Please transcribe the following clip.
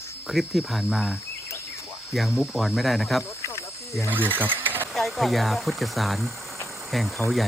คลิปที่ผ่านมา ยัง move on ไม่ได้นะครับ ยังอยู่กับ พญาคชสาร แห่งเขาใหญ่